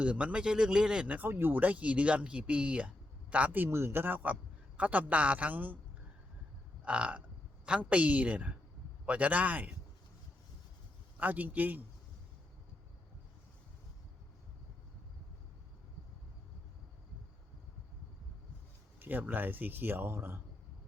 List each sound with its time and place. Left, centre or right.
0.0 s speech: centre
6.8 s speech: centre
11.2 s speech: right
18.9 s speech: right